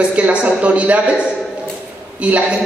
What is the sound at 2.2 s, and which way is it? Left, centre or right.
Speech, right.